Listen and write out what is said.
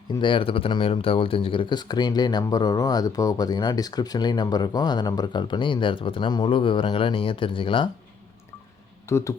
இந்த இடத்த பற்றின மேலும் தகவல் தெரிஞ்சுக்கிறதுக்கு ஸ்க்ரீன்லேயே நம்பர் வரும். அது போக பார்த்தீங்கன்னா டிஸ்கிரிப்ஷன்லேயும் நம்பர் இருக்கும். அந்த நம்பருக்கு கால் பண்ணி இந்த இடத்த பற்றின முழு விவரங்களை நீங்கள் தெரிஞ்சுக்கலாம். தூத்துக்குடி.